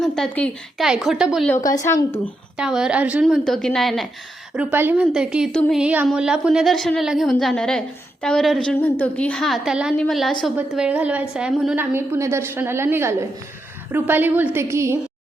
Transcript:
म्हणतात की काय खोटं बोललो का, सांग तू. त्यावर अर्जुन म्हणतो की नाही नाही. रुपाली म्हणते की तुम्ही अमोलला पुणे दर्शनाला घेऊन जाणार आहे. त्यावर अर्जुन म्हणतो की हां, त्याला आणि मला सोबत वेळ घालवायचा आहे म्हणून आम्ही पुणे दर्शनाला निघालो आहे. रुपाली बोलते की.